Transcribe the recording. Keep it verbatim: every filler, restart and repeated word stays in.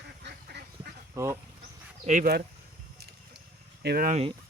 তো এইবার এবার আমি।